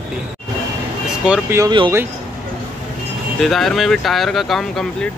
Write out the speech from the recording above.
Scorpio भी हो गई, डिज़ायर में भी टायर का काम कंप्लीट।